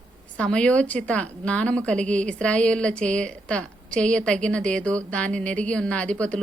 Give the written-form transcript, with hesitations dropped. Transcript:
సమయోచిత జ్ఞానము కలిగి ఇశ్రాయేలీయుల చేత చేయతగినదేదో దాని నెరిగి ఉన్న అధిపతులు.